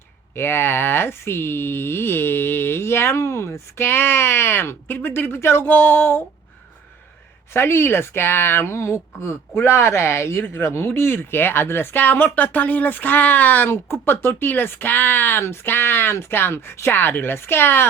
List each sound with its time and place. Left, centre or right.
0.3 s speech: left
7.5 s speech: left